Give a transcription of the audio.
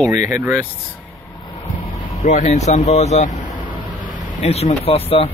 All rear headrests, right hand sun visor, instrument cluster.